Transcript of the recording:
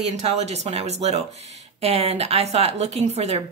Paleontologist when I was little, and I thought looking for their